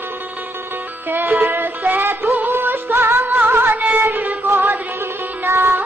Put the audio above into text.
Kërse pushka në kodrina.